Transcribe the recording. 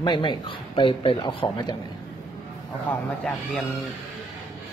ไม่ไปเอาของมาจากไหน เอาของมาจากเวียง